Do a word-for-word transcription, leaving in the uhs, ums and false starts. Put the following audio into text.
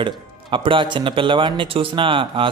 అప్పుడు ఆ చిన్న పిల్లవాడిని చూసిన ఆ